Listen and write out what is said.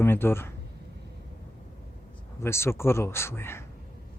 Помідор високорослий.